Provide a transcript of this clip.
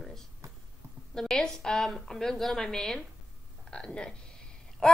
The maze, I'm doing good on my main. No.